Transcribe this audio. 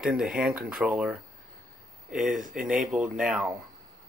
Then the hand controller is enabled now.